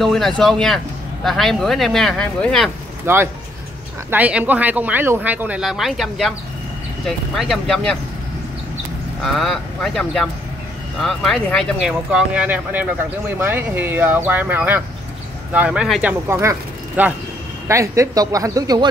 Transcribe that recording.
Lui là xô nha, là 250 anh em nha, 250 ha. Rồi đây em có hai con máy luôn, hai con này là máy 100%, máy 100% nha. Đó, máy 100%. Đó, máy thì 200.000 một con nha anh em. Anh em nào cần tiếng mi máy thì qua em Hào ha. Rồi máy 200 một con ha. Rồi đây tiếp tục là thanh tướng Trung Quốc.